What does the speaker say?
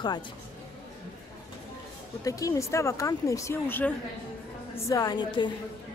Вот такие места вакантные, все уже заняты.